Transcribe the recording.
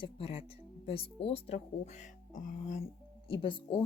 Вперед, без остраху і без.